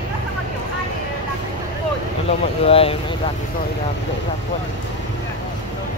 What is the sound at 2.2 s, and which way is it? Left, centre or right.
Speech, left.